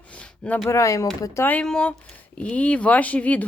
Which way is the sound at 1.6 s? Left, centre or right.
Centre.